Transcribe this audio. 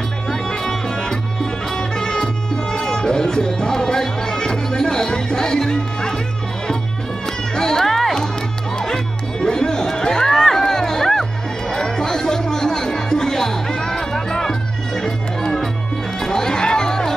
เดินเสียบเท้าเข้าไป เวนเนอร์ทีซ้ายทีนึง เวนเนอร์ ซ้ายสวนมาทางสุริยา